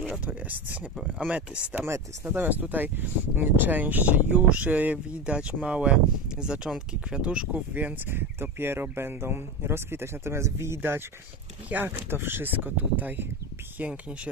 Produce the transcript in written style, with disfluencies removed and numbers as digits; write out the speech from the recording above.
To jest, nie powiem, ametyst, ametyst. Natomiast tutaj część już widać małe zaczątki kwiatuszków, więc dopiero będą rozkwitać. Natomiast widać, jak to wszystko tutaj pięknie się